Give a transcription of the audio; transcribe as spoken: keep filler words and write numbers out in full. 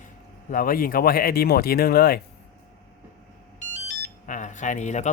เราก็ยิงคำว่า HID mode ทีนึงเลย อ่า แค่นี้แล้วก็